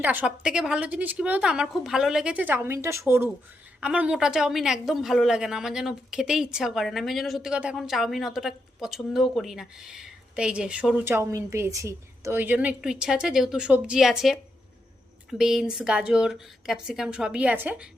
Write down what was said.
আর সব থেকে ভালো জিনিস কী বলতো, আমার খুব ভালো লেগেছে চাউমিনটা সরু। আমার মোটা চাউমিন একদম ভালো লাগে না, আমার যেন খেতেই ইচ্ছা করে না। আমি ওই জন্য সত্যি কথা এখন চাউমিন অতটা পছন্দও করি না। তাই এই যে সরু চাউমিন পেয়েছি, তো ওই জন্য একটু ইচ্ছা আছে, যেহেতু সবজি আছে, বিনস, গাজর, ক্যাপসিকাম সবই আছে।